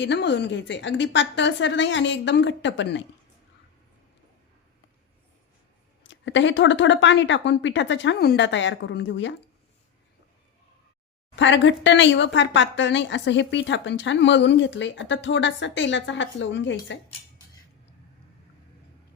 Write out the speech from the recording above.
मळून घ्यायचंय. अगदी पातळसर नाही आणि एकदम घट्ट पण नाही. आता हे थोडं थोडं पाणी टाकून पिठाचा छान उंडा तयार करून घेऊया. फार घट्ट नाही व फार पातळ नाही असं हे पीठ आपण छान मळून घेतलंय. आता थोडासा तेलाचा हात लावून घ्यायचा आहे.